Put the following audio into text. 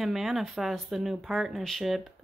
Manifest the new partnership.